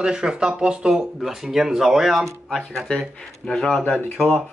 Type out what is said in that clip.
67% glasingen za oja, ake kate na džanav da dikhjola.